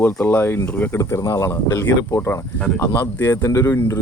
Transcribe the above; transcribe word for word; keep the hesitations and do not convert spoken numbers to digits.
പോലത്തുള്ള ഇന്റർവ്യൂ ഒക്കെ എടുത്തിരുന്ന ആളാണ്, ഡൽഹി റിപ്പോർട്ടറാണ്. അന്ന് അദ്ദേഹത്തിന്റെ ഒരു ഇന്റർവ്യൂ.